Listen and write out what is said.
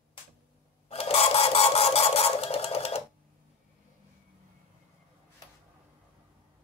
(no speech)